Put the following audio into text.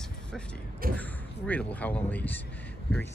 50. Incredible hull on these. Very